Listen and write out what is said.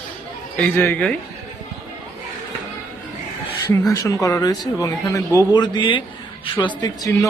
এই জায়গায় সিংহাসন করা রয়েছে এবং এখানে গোবর দিয়ে স্বস্তিক চিহ্ন।